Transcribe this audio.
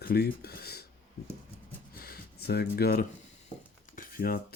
Klip, zegar, kwiat.